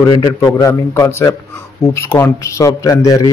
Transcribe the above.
Oriented programming concept, OOPS concept and their